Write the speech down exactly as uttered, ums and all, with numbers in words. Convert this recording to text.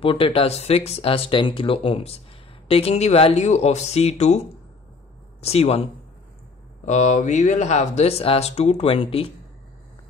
Put it as fixed as ten kilo ohms. Taking the value of C two, C one, uh, we will have this as two twenty.